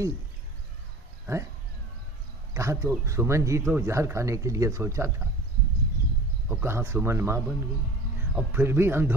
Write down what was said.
है? कहाँ तो सुमन जी तो जहर खाने के लिए सोचा था और कहाँ सुमन माँ बन गई, और फिर भी अंधों।